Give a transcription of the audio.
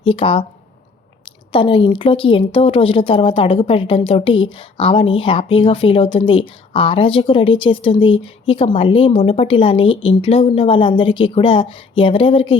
ఇక తన ఇంట్లోకి ఎంతో రోజుల తర్వాత అడుగు పెట్టడంతో అవని హ్యాపీగా ఫీల్ అవుతుంది. ఆరాజకు రెడీ చేస్తుంది. ఇక మళ్ళీ మునుపటిలానే ఇంట్లో ఉన్న వాళ్ళందరికీ కూడా ఎవరెవరికి.